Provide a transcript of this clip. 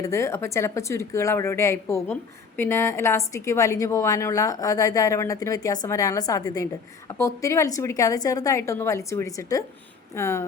അപ്പോൾ ചിലപ്പോൾ ചുരുക്കുകൾ അവിടെ ഇവിടെ ആയി പോകും. പിന്നെ എലാസ്റ്റിക് വലിഞ്ഞു പോകാനുള്ള, അതായത് അരവണ്ണത്തിന് വ്യത്യാസം വരാനുള്ള സാധ്യതയുണ്ട്. അപ്പോൾ ഒത്തിരി വലിച്ചു പിടിക്കാതെ ചെറുതായിട്ടൊന്ന് വലിച്ചു പിടിച്ചിട്ട്.